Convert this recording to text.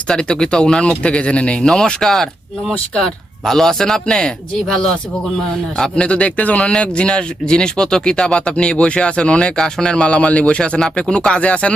বিস্তারিত কিন্তু ওনার মুখ থেকে জেনে নেই। নমস্কার। নমস্কার। ভালো আছেন আপনি? জি ভালো আছি ভগবান। আপনি তো দেখতেছেন অনেক জিনিসপত্র কিতাবাত আপনি বসে আছেন, অনেক আসনের মালামাল নিয়ে বসে আছেন। আপনি কোনো কাজে আছেন?